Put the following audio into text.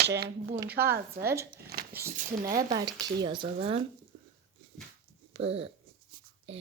Bunki hazır. Üstüne belki yazalım. B.